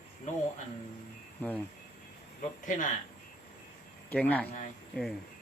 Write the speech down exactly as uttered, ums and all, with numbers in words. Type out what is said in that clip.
โนอัน เออ รถเทน่า แกง่าย เออ